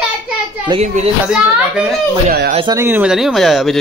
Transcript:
लेकिन विजय शादी में वाकई में मजा आया, ऐसा नहीं कि मजा नहीं, मजा आया विजय।